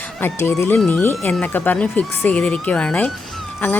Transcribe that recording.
മറ്റേതിൽ നീ എന്നൊക്കെ പറഞ്ഞ് ഫിക്സ് ചെയ്തിരിക്കുവാണേ. അങ്ങനെ.